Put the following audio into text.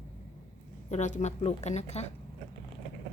เดี๋ยวเราจะมาปลูกกันนะคะ